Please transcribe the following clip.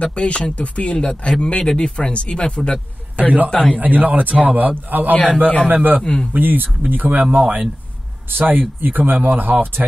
The patient to feel that I've made a difference, even for that period of time. And you're not on a timer. I remember when you come around mine, say you come around mine at 10:30.